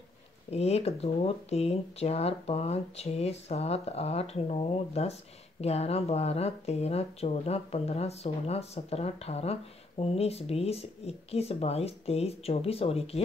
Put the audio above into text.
1 2 3 4 5 6 7 8 9 10 11 12 13 14 15 16 17 18 19 20 21 22 23 24 और एक ये।